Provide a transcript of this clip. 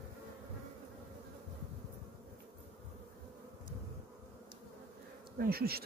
Ben şu.